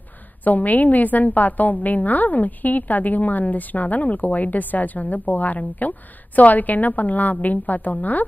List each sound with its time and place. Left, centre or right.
0.4 s a woman's voice: left